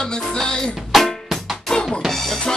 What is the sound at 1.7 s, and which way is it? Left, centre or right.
Music, centre.